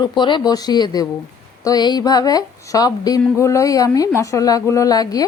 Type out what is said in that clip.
উপরে বসিয়ে দেব। তো এইভাবে সব ডিমগুলোই আমি মশলাগুলো লাগিয়ে।